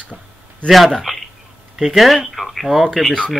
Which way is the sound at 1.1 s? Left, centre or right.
Centre.